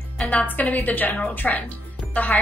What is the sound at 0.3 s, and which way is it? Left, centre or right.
Speech, left.